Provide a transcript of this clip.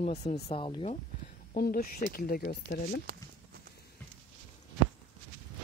Durmasını sağlıyor. Onu da şu şekilde gösterelim.